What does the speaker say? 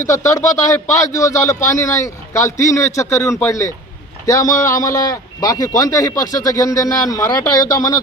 इथं तडपत आहे, 5 दिवस झालं पाणी नाही. काल 3 वेळ चक्कर येऊन पडले. त्यामुळे आम्हाला बाकी कोणत्याही पक्षाचं घेणं देणं नाही आणि मराठा योद्धा म्हणत.